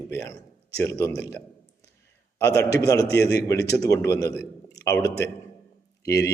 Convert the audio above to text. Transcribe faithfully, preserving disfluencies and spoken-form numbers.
രൂപയാണ്, ചെറുതൊന്നില്ല. ആ തട്ടിപ്പ് നടത്തിയത് വെളിച്ചത്ത് കൊണ്ടുവന്നത് അവിടുത്തെ ഏരിയ.